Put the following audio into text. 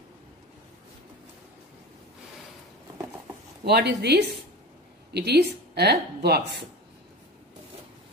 What is this? It is a box.